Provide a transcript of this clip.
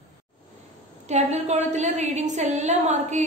Tabular കോളത്തിലെ readings എല്ലാം mark.